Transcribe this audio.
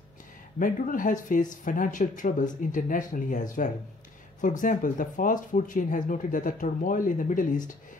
McDonald's has faced financial troubles internationally as well. For example, the fast food chain has noted that the turmoil in the Middle East